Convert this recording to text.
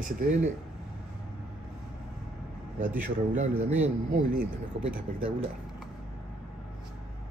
STL, gatillo regulable también, muy lindo, una escopeta espectacular.